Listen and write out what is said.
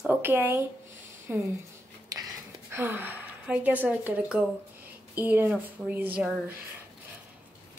Okay. I guess I gotta go eat in a freezer.